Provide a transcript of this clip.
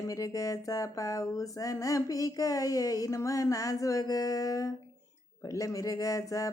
मिरगाचा पाऊस न पीक येईन मनाजोग. पडलं मिरगाचा.